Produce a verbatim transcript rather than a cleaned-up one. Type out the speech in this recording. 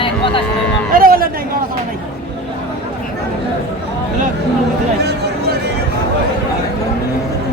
এটা বলে নাই, নড়াচড়া নাই।